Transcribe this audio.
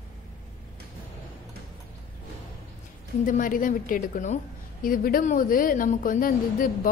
இந்த மாதிரி தான் விட்டு எடுக்கணும். இது விடும்போது நமக்கு வந்து அந்த இது.